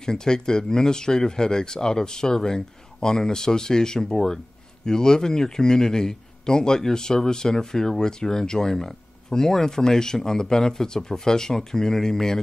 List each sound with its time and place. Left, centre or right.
0.0 s a man's voice: centre